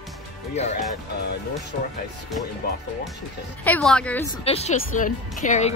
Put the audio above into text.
We are at North Shore High School in Bothell, Washington. Hey vloggers, it's Tristan carrying.